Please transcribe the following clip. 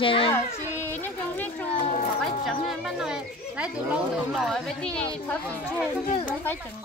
Chị nói chung cái trắng em bắt này lấy từ lâu rồi bé đi thở từ trên cái.